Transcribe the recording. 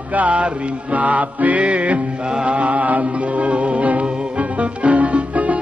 Μακάρι να πεθάνω.